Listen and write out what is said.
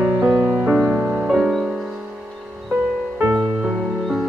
(no speech)